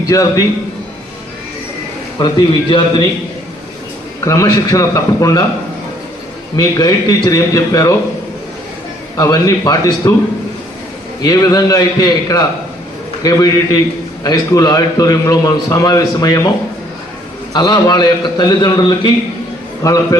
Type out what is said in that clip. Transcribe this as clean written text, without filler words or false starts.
విద్యార్థి, ప్రతి విద్యార్థిని క్రమశిక్షణ తప్పకుండా మీ గైడ్ టీచర్ ఏం చెప్పారో అవన్నీ పాటిస్తూ, ఏ విధంగా అయితే ఇక్కడ KBDT high school ఆడిటోరియంలో మనం సమావేశమయ్యామో అలా వాళ్ళ యొక్క తల్లిదండ్రులకి వాళ్ళ పిల్లలు.